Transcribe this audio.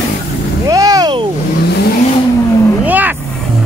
Uou! Nossa!